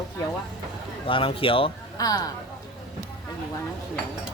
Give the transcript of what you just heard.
เขียวอะ วางน้ำเขียว ไปอยู่วังน้ำเขียว